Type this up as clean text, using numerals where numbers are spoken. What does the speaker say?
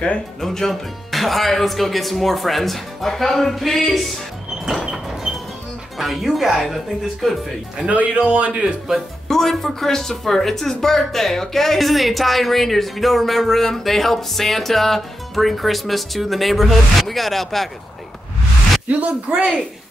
Okay? No jumping. All right, let's go get some more friends. I come in peace. Now you guys, I think this could fit. I know you don't want to do this, but do it for Christopher. It's his birthday, okay? These are the Italian reindeers. If you don't remember them, they help Santa bring Christmas to the neighborhood. And we got alpacas. Hey. You look great.